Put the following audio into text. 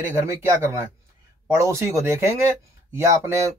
घर में क्या करना है। पड़ोसी को देखेंगे या अपने।